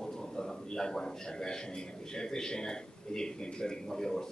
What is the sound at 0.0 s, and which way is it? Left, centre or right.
A man's voice, centre.